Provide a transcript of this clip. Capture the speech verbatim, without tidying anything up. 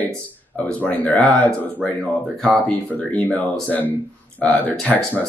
I was running their ads. I was writing all of their copy for their emails and uh, their text messages.